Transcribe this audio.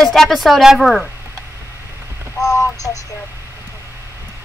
Episode ever. Oh, I'm so scared.